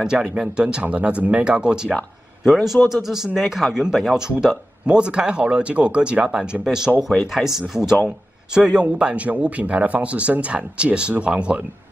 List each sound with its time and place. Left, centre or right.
0.0 s speech: centre
2.4 s speech: centre